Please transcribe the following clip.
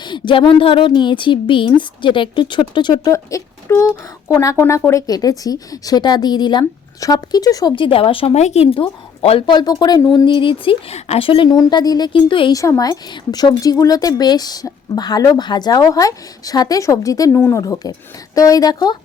যেমন ধরো নিয়েছি বিনস, যেটা একটু ছোট্ট ছোট্ট একটু কোনা কোনা করে কেটেছি, সেটা দিয়ে দিলাম। সব কিছু সবজি দেওয়ার সময় কিন্তু অল্প অল্প করে নুন দিয়ে দিচ্ছি। আসলে নুনটা দিলে কিন্তু এই সময় সবজিগুলোতে বেশ ভালো ভাজাও হয়, সাথে সবজিতে নুনও ঢোকে। তো এই দেখো।